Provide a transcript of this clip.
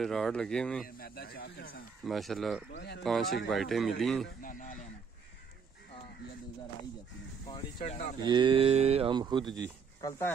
Rod लगे हुए, माशाल्लाह 5 एक बाइटें मिली हैं। ये हम खुद जी।